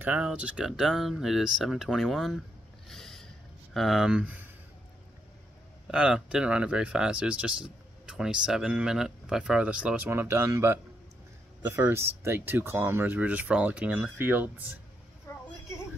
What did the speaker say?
Kyle just got done. It is 7:21. I don't know, didn't run it very fast. It was just a 27 minute, by far the slowest one I've done, but the first like 2 kilometers we were just frolicking in the fields. Frolicking.